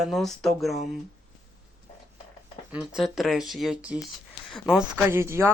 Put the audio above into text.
90 грам. Ну це треш якийсь. Ну от скажіть, як.